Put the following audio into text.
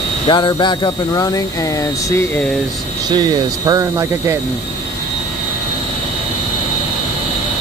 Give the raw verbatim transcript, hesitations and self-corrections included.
Got her back up and running, and she is, she is purring like a kitten.